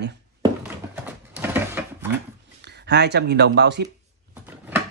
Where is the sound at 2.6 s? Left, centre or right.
Right.